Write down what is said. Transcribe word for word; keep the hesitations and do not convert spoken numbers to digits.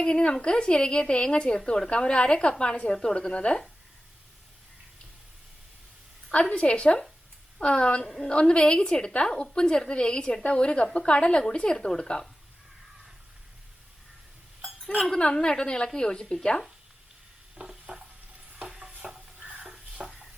ഇനി നമുക്ക് ചിരകിയ തേങ്ങ ചേർത്ത് കൊടുക്കാം. ഒരു അര കപ്പാണ് ചേർത്ത് കൊടുക്കുന്നത്. അതിനുശേഷം ഒന്ന് വേവിച്ചെടുത്ത, ഉപ്പും ചേർത്ത് വേവിച്ചെടുത്ത ഒരു കപ്പ് കടല കൂടി ചേർത്ത് കൊടുക്കാം. ഇനി നമുക്ക് നന്നായിട്ടൊന്ന് ഇളക്കി യോജിപ്പിക്കാം.